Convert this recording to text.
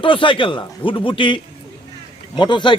Motorcycle না, ভুটভুটি motorcycle.